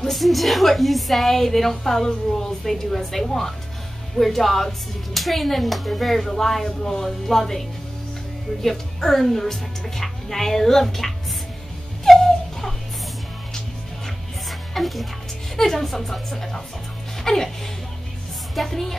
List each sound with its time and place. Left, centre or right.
0.0 s a woman's voice: centre
8.6 s a woman's voice: centre
12.1 s music: centre
14.7 s music: centre
15.5 s a woman's voice: centre
17.2 s music: centre
18.7 s a woman's voice: centre